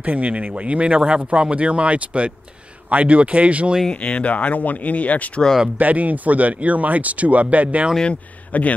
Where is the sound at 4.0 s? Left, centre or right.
Left.